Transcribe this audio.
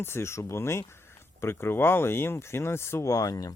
Щоб вони прикривали їм фінансування.